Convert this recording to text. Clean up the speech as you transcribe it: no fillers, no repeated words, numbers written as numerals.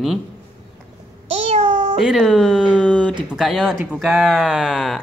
Ini Biru. Dibuka yuk, dibuka.